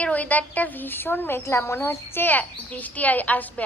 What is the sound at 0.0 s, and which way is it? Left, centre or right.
A woman's voice, centre.